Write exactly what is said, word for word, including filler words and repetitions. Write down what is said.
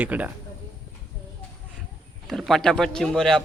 इकडं. तर पटापट चिंबोऱ्या.